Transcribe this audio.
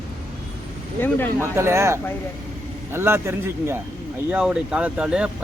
மக்களே நல்லா தெரிஞ்சுக்குங்க, ஐயாவுடைய காலத்தாலே.